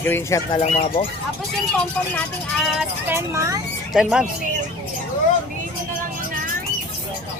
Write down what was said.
Screenshot na lang mga boss. Tapos yung pom-pom natin as 10 months. 10 months. Female po yan. Bigay ko na lang yan ng